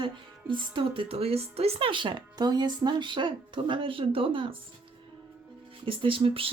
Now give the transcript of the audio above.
istoty. To jest nasze, to jest nasze, to należy do nas. Jesteśmy przy